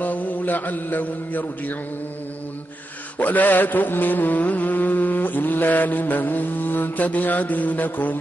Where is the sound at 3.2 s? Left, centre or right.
Left.